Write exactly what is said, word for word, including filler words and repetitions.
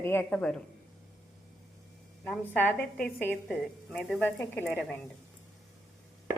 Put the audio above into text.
சரியாக வரும். நாம் சாதத்தை சேர்த்து மெதுவாக கிளற வேண்டும்.